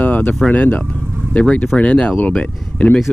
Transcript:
the front end up. They break the front end out a little bit, and it makes it